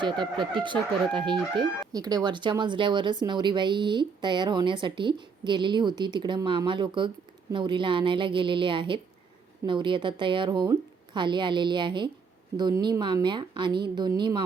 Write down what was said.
आता प्रतीक्षा करत आहे इथे. इकडे वरच्या मजल्यावरच नवरीबाई ही तयार होण्यासाठी गेलेली होती. तिकडं मामा लोक नवरीला आणायला गेलेले आहेत. नवरी आता तयार होऊन खाली आलेली आहे. दोन्ही माम्या आणि दोन्ही मामा.